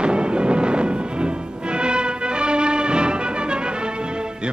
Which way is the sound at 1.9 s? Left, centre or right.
Right.